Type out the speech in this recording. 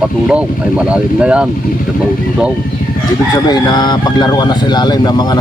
Patulong ay malalim na yan, hindi ka malulusong. Ibig sabihin na paglaruan na sa ilalim ng mga.